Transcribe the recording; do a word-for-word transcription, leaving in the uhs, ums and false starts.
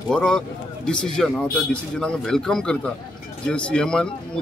बरो डिसिजन, हांव त्या डिसिजनाक welcome करता जे सी एमान.